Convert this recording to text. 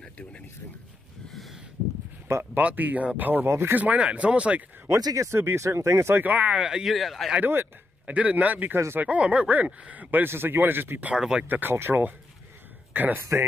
Not doing anything. But bought the Powerball because why not? It's almost like once it gets to be a certain thing, it's like, I do it. I did it not because it's like, oh, I might win. But it's just like you want to just be part of like the cultural kind of thing.